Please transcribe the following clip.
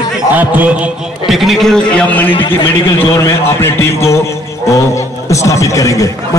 आप टेक्निकल या medical zone में अपने टीम को स्थापित करेंगे।